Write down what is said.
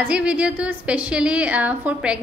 আজিৰ ভিডিঅ'টো especially for